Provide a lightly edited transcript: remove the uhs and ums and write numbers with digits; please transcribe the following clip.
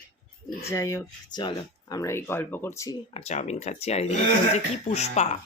যাই হোক, চলো আমরা এই গল্প করছি আর চাউমিন খাচ্ছি। আর এদিকে চলছে কি পুষ্পা।